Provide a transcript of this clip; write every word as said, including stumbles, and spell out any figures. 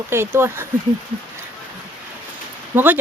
Cái tua. Mà có.